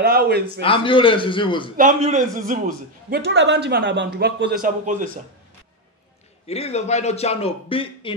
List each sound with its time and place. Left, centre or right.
0.0 s a man's voice: right
0.6 s a man's voice: centre
1.8 s a man's voice: right
6.4 s a man's voice: left